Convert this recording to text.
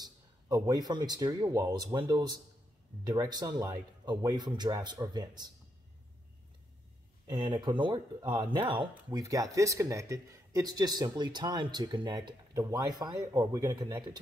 Away from exterior walls, windows, direct sunlight, away from drafts or vents. And now we've got this connected. It's just simply time to connect the Wi-Fi, or we're going to connect it to